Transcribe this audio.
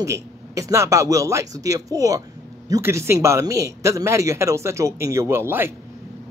It's not about real life. So therefore, you could just sing about a man. Doesn't matter you're heterosexual in your real life.